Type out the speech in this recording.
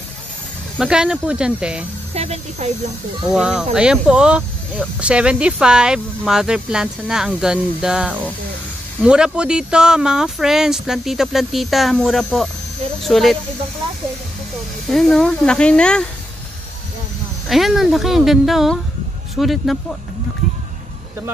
Magkano po dyan, te? 75 lang po. Wow. Ayan po, oh. 75, mother plants na. Ang ganda, oh. Mura po dito, mga friends. Plantita, plantita. Mura po. Sulit. Meron po tayong ibang klase. Ganito po. Ayan, oh. Laki na. Yan, ma'am. Ayan, ang laki. Ang ganda, oh. Sulit na po. Ang laki.